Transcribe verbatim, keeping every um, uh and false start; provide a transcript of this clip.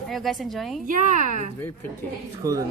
Are you guys enjoying? Yeah. It's very pretty. It's cool.